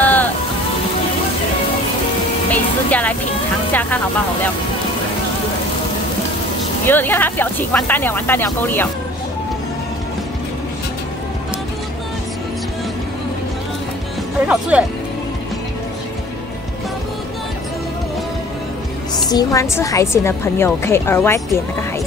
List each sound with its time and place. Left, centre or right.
0.0 s music: centre
2.5 s music: centre
6.9 s a woman's voice: centre
14.5 s speech: centre
19.2 s a woman's voice: centre